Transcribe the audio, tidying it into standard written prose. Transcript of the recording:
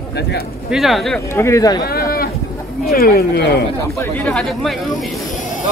Dah cakap. Reza cakap. Bagi Reza cakap. Dia dah ada mic belum ni?